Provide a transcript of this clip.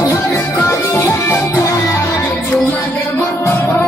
करी है। चुमा देबो।